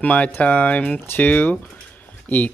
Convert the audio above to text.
My time to eat.